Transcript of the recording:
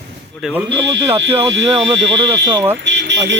ঘটনা বলতে রাত্রে আমার দুজনে, আমরা ডেকোরের ব্যবসা আমার আজকে।